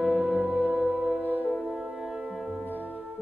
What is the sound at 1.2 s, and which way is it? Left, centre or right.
Music, right.